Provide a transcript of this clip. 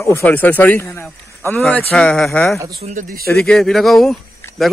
ও sorry sorry sorry, আমি আছি। হ্যাঁ হ্যাঁ হ্যাঁ, এত সুন্দর দৃশ্য। এদিকে পিনাকবাবু দেখো।